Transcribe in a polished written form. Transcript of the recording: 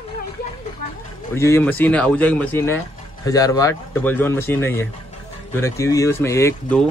और ये मशीन है, आहूजा की मशीन है, 1000 वाट double zone machine है ये जो रखी हुई है। उसमें 1 2।